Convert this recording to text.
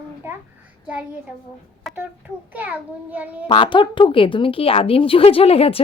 জ্বালিয়ে দেবো। পাথর ঠুকে আগুন জ্বালিয়ে। পাথর ঠুকে? তুমি কি আদিম যুগে চলে গেছো?